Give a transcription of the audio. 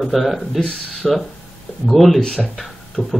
This goal is set to put.